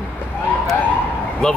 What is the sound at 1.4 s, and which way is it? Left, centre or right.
Speech, centre.